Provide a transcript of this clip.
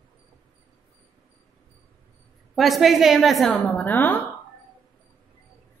First పేజ్లో ఏం రాసామమ్మా మనం?